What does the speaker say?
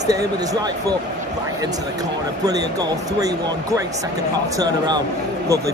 It in with his right foot, right into the corner. Brilliant goal, 3-1. Great second half turnaround. Lovely.